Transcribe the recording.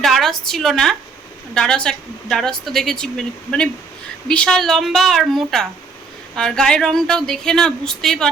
ডারাস ছিল না, ডারাস তো দেখেছি, মানে বিশাল লম্বা আর মোটা, আর গায়ের রংটাও দেখে না বুঝতেই।